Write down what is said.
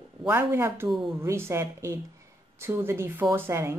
Why we have to reset it to the default setting?